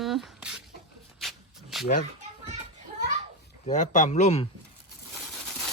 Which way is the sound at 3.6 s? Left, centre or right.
Left.